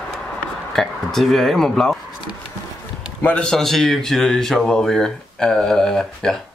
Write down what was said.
Kijk, het is weer helemaal blauw. Maar dus dan zie ik jullie zo wel weer. Ja.